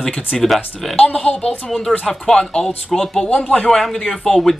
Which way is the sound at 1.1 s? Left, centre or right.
Left.